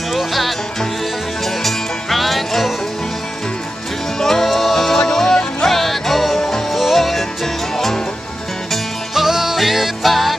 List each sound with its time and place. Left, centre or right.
0.1 s music: centre
4.2 s music: centre
6.7 s music: centre
9.1 s music: centre